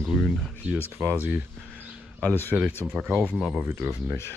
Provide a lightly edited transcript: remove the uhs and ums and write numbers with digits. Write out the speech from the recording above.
Grün. Hier ist quasi alles fertig zum Verkaufen, aber wir dürfen nicht.